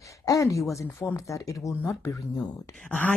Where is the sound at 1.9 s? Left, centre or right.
Left.